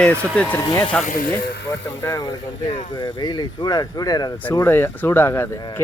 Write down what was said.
சுற்றி வச்சிருக்கீங்க சாக்கு பைய? போட்டோம்னா உங்களுக்கு வந்து வெயில் சூடேறாது. சூடாகாது.